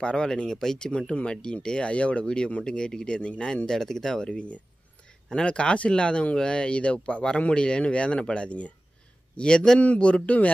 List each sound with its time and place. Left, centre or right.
0.0 s speech: left
0.5 s speech: centre
3.6 s speech: centre
5.3 s speech: left